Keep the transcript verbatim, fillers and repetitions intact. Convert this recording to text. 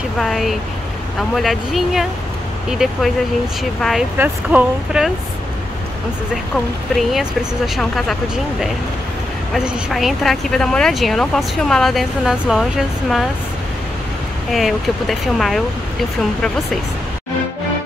Vai dar uma olhadinha e depois a gente vai pras compras. Vamos fazer comprinhas, preciso achar um casaco de inverno. Mas a gente vai entrar aqui e vai dar uma olhadinha. Eu não posso filmar lá dentro nas lojas, mas é, o que eu puder filmar eu, eu filmo pra vocês.